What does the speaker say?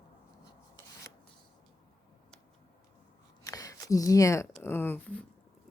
Є.